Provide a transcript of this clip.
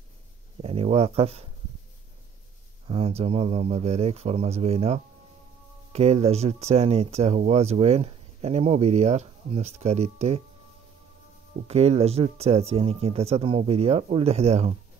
يعني واقف. ها أنتم اللهم بارك، فورمه زوينة. كاين العجل الثاني حتى هو زوين، يعني mobilière نفس ال qualité. وكاين العجل الثالث، يعني كاين ثلاثة ال mobilière واللي حداهم.